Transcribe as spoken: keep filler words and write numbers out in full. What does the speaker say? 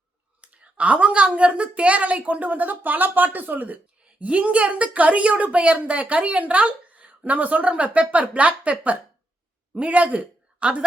அவங்க அங்க இருந்து தேரலை கொண்டு வந்ததை பல பாட்டு சொல்லுது. இங்க இருந்து கரியோடு பெயர்ந்த, கரி என்றால் நம்ம சொல்றோம் pepper, black pepper, மிளகு, அதுதான்.